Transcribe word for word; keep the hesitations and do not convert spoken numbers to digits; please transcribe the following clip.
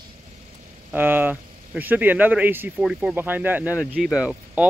Uh, there should be another A C forty-four behind that, and then a Jibo. All